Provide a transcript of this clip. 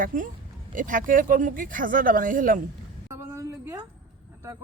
রাখমু। এই ফাঁকে করমু কি, খাজাটা বানাই হেলাম। বানানো লাগিয়া একটা।